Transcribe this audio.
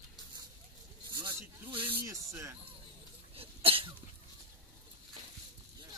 Значить, друге місце.